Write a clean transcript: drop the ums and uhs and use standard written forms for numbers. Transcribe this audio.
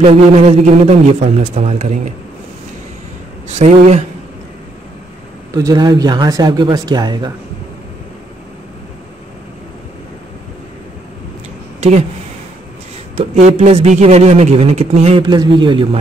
Plus B A minus B given है, तो हम ये फार्मूला इस्तेमाल करेंगे। सही हो गया। तो जनाब यहाँ से आपके पास क्या आएगा, ठीक है, तो a plus B की वैल्यू हमें गिवन है, कितनी है a plus B की वैल्यू?